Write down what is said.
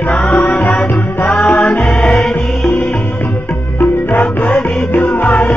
Nalanda මෑණී රක විදුහල්.